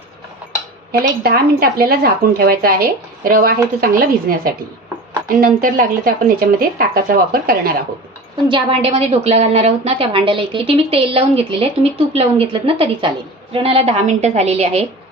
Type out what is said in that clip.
ह्याला एक 10 मिनिटं आपल्याला झाकून ठेवायचा आहे, रवा आहे तो चांगला भिजण्यासाठी. आणि नंतर लागलं तर आपण ह्याच्यामध्ये ताकाचा वापर करणार आहोत. पण ज्या भांड्यामध्ये ढोकला घालणार आहोत ना, त्या भांड्याला इथे मी तेल लावून घेतलेले आहे. तुम्ही तूप लावून घेतलं ना तरी चालेल. मिश्रणाला 10 मिनिटं झालेले आहेत.